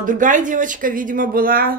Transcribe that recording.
Другая девочка, видимо, была